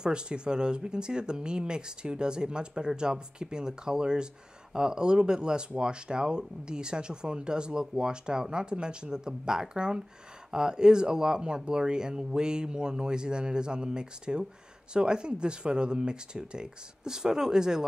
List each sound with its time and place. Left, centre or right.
0.0 s speech: right